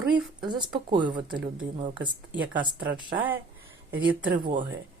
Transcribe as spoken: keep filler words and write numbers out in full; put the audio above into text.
Заспокоювати людину, яка страждає від тривоги.